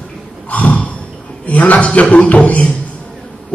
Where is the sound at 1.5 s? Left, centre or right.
Left.